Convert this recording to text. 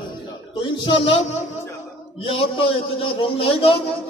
तो इंशाअल्लाह ये आपका एहतजाज रंग लाएगा।